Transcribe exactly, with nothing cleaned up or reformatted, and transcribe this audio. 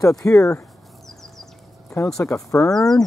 Up here, kind of looks like a fern.